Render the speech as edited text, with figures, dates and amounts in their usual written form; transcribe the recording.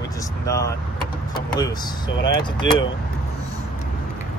Would just not come loose. So what I had to do